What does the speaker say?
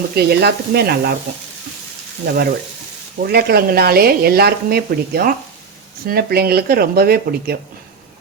எல்லாத்துக்குமே நல்லாயிருக்கும் இந்த வறுவல். உருளைக்கிழங்குனாலே எல்லாருக்குமே பிடிக்கும், சின்ன பிள்ளைங்களுக்கு ரொம்பவே பிடிக்கும்.